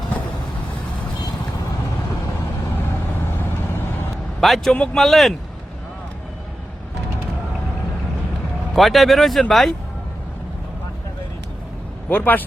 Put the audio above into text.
ভাই চমক মারলেন? কয়টায় বের হয়েছেন ভাই? ভোর 5।